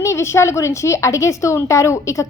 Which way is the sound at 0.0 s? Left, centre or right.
Left.